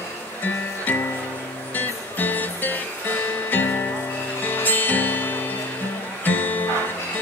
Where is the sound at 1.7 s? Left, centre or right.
Left.